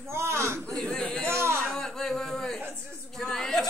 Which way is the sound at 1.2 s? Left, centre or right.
Right.